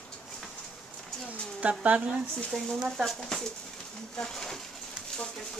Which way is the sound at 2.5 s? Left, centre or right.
Centre.